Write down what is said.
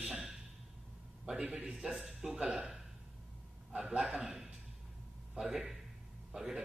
But if it is just two color or black and white, forget.